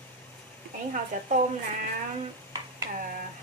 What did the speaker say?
อันนี้เฮาจะต้มน้ำ